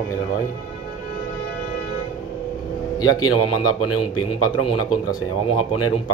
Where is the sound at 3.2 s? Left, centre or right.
Left.